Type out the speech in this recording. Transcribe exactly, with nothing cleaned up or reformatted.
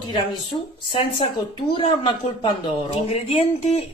Tiramisù senza cottura ma col pandoro. Gli ingredienti.